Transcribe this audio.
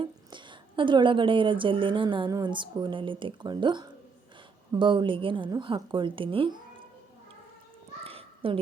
ಅದರೊಳಗಡೆ ಇರೋ ಜೆಲ್ಲಿನ ನಾನು ಒಂದು ಸ್ಪೂನಲ್ಲಿ ತೆಕ್ಕೊಂಡು ಬೌಲಿಗೆ ನಾನು ಹಾಕ್ಕೊಳ್ತೀನಿ. ನೋಡಿ.